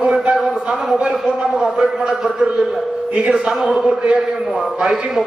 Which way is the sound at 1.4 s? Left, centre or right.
Centre.